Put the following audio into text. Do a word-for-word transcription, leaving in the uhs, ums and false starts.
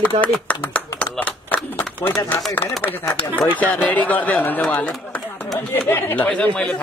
ल पैसा थापेको छैन, पैसा थापिहाल्नु। पैसा रेडी गर्दै हुनुहुन्छ उहाँले। ल। पैसा मैले।